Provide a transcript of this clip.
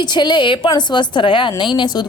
છેલ્લે એ પણ સ્વસ્થ રહ્યા નહીં ને શુદ્ધ.